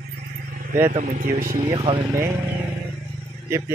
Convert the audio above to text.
Peb tuaj mus ncig ua si ib qho me me, ib pliag.